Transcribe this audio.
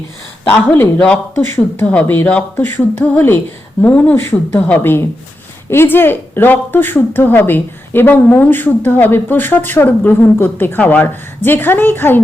তাহলে রক্ত শুদ্ধ হবে, রক্ত শুদ্ধ হলে মনও শুদ্ধ হবে। এই যে রক্ত শুদ্ধ হবে এবং মন শুদ্ধ হবে, প্রসাদ স্বরূপ গ্রহণ করতে খাওয়ার, যেখানেই খাই।